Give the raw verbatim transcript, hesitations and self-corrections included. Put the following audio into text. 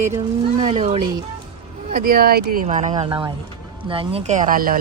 വരുന്ന ലോളി ആദ്യമായിട്ട് വിമാനം കാണാൻ മാതിരി. ഇഞ്ഞ് കേറാല്ലോ.